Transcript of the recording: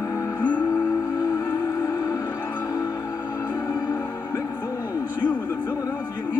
Nick Foles, you and the Philadelphia